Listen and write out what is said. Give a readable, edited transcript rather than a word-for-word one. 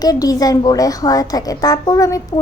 Design বলে হয়ে থাকে। তারপর আমি।